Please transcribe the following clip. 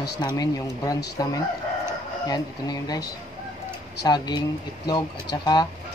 Namin, yung brunch namin. Yan, ito na yun guys. Saging, itlog, at saka